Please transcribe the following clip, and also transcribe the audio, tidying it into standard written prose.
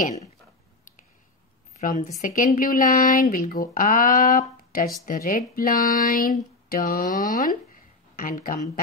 From the second blue line, we'll go up, touch the red line, turn and come back.